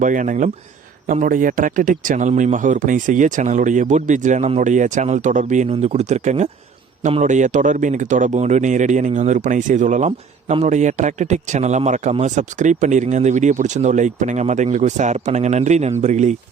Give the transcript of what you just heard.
உபகரணங்களும் நம்மளுடைய Tractor Tech channel மூலியமாக விற்பனை செய்ய சேனலுடைய போட் பேஜில் நம்மளுடைய சேனல் தொடர்பு எண் வந்து கொடுத்துருக்கேங்க. நம்மளுடைய தொடர்பு எனக்கு தொடர்பு கொண்டு நேரடியாக நீங்கள் வந்து விற்பனை செய்து கொள்ளலாம். நம்மளுடைய டிராக்டர்டெக் சேனலை மறக்காமல் சப்ஸ்கிரைப் பண்ணிடுங்க. இந்த வீடியோ பிடிச்சிருந்தா லைக் பண்ணுங்கள், மற்றவங்களுக்கு ஷேர் பண்ணுங்கள். நன்றி நண்பர்களே.